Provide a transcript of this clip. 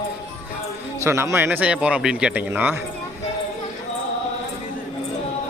so நம்ம என்ன செய்ய போகிறோம் அப்படின்னு கேட்டிங்கன்னா,